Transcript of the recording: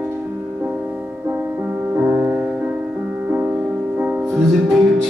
For the beauty.